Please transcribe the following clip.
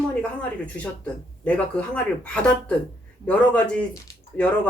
할머니가 항아리를 주셨든 내가 그 항아리를 받았든 여러 가지.